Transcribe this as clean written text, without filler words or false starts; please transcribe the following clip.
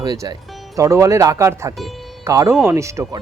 হয়ে যায়, তরোয়ালের আকার থাকে, কারও অনিষ্ট করে।